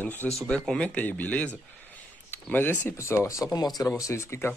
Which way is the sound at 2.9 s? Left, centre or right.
Left.